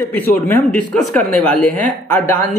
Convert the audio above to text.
Episode में हम discuss करने वाले हैं अडानी।